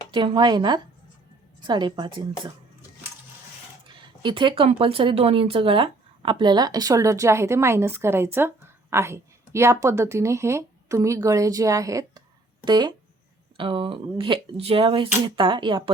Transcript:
तेव्हा येणार 5.5 इंच. इथे कंपल्सरी 2 इंच गळा आपल्याला शोल्डर जे आहे ते मायनस करायचं आहे. या पद्धतीने हे तुम्ही गळे जे आहेत ते ज्यावेळेस घेता या.